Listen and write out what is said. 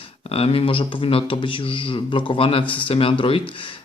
mimo że powinno to być już blokowane w systemie Android.